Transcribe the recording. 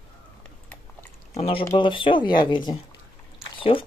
Оно же было все в ягоде, все в